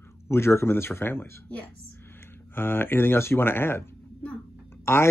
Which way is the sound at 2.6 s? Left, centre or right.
Left.